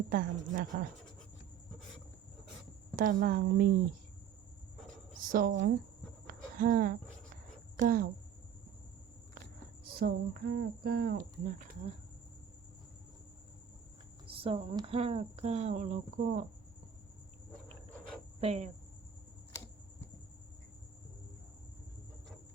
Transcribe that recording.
ตามนะคะ ตารางมี 2 5 9 2 5 9 นะคะ 2 5 9 แล้วก็ 8